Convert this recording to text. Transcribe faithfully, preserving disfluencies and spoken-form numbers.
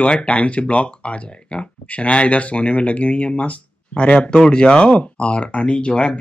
जो है टाइम से ब्लॉक आ जाएगा। शनाया इधर सोने में लगी हुई है मस्त। अरे अब तो उठ जाओ। और अनी जो है।